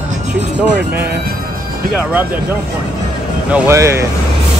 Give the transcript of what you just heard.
True story, man. We got robbed at gunpoint. No way.